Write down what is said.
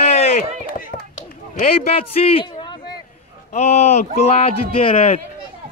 Hey! Hey, Betsy! Oh, glad you did it.